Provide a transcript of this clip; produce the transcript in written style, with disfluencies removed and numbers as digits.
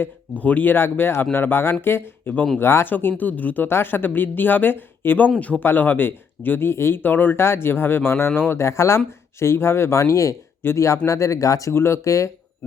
ভরিয়ে রাখবে আপনার বাগানকে এবং গাছও কিন্তু দ্রুততার সাথে বৃদ্ধি হবে এবং ঝোপালো হবে। যদি এই তরলটা যেভাবে বানানো দেখালাম সেইভাবে বানিয়ে যদি আপনাদের গাছগুলোকে।